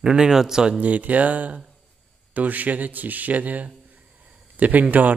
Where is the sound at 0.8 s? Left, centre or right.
Right.